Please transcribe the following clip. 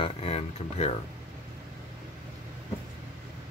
And compare.